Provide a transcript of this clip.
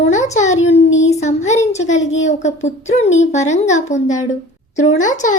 ద్రోణాచార్యుణ్ణి సంహరించగలిగే ఒక పుత్రుణ్ణి వరంగా పొందాడు.